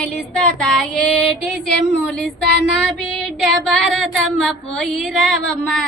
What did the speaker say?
తాగేటి చెమ్ములిస్తా నా బిడ్డ భారతమ్మ పోయి రావమ్మ.